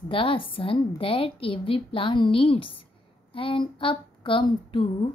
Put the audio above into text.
The sun that every plant needs. And up come two.